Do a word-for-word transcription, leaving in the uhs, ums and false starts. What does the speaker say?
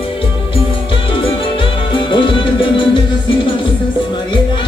Bonita es la mañana si pasas, Mariela.